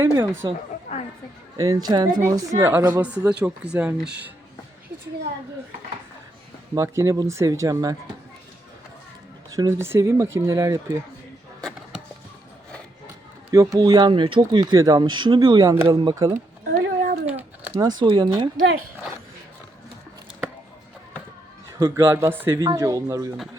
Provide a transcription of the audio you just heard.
Sevmiyor musun? Artık. Enchantimals ve arabası da çok güzelmiş. Hiç güzel değil. Bak yine bunu seveceğim ben. Şunu bir seveyim bakayım neler yapıyor. Yok, bu uyanmıyor. Çok uykuya dalmış. Şunu bir uyandıralım bakalım. Öyle uyanmıyor. Nasıl uyanıyor? Dur. Yok, galiba sevince onlar uyanıyor.